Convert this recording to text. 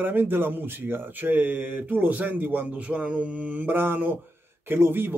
Veramente la musica, cioè tu lo senti quando suonano un brano che lo vivono.